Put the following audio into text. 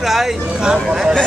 Rồi.